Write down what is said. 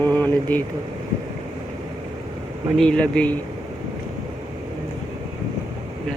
Ano dito. Manila Bay.